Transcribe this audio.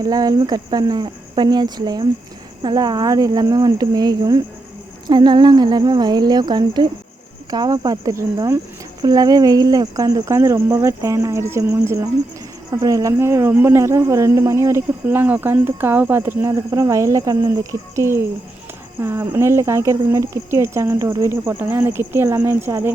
எல்லா வயலுமே கட் பண்ணியாச்சு இல்லையா? நல்லா ஆடு எல்லாமே வந்துட்டு மேயும். அதனால நாங்கள் எல்லாருமே வயல்லே உட்காந்துட்டு காவல் பார்த்துட்டு இருந்தோம். ஃபுல்லாகவே வெயிலில் உட்காந்து உட்காந்து ரொம்பவே டேன் ஆகிடுச்சி மூஞ்சிலாம். அப்புறம் எல்லாமே ரொம்ப நேரம் ஒரு 2 மணி வரைக்கும் ஃபுல்லாக அங்கே உட்காந்து காவல் பார்த்துட்டு இருந்தோம். அதுக்கப்புறம் வயலில் கிடந்த அந்த கிட்டி, நெல் காய்க்கிறதுக்கு முன்னாடி கிட்டி வச்சாங்கன்ட்டு ஒரு வீடியோ போட்டாங்க. அந்த கிட்டி எல்லாமே இருந்துச்சு. அதே.